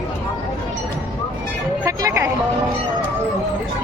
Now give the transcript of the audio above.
थकलं काय?